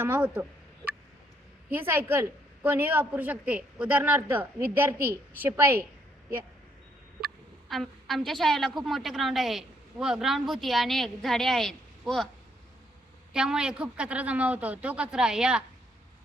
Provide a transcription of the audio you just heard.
जमा होतो. ही सायकल कोणीही वापरू शकते. उदाहरणार्थ विद्यार्थी, शिपाई. आमच्या शाळेला खूप मोठे ग्राउंड आहे व ग्राउंडभोवती अनेक झाडे आहेत व त्यामुळे खूप कचरा जमा होतो. तो कचरा या.